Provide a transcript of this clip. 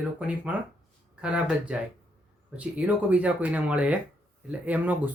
લોકોની પણ ખરાબ જ જાય. પછી એ લોકો બીજા કોઈને મળે એટલે એમનો ગુસ્સો.